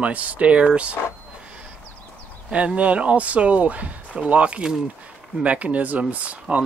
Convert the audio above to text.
My stairs, and then also the locking mechanisms on